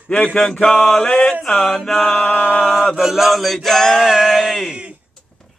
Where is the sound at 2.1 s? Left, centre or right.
Left.